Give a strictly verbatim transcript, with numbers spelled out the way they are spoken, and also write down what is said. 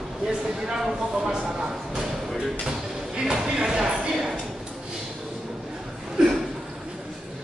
Tienes que tirar un poco más abajo. Tira, tira ya, tira.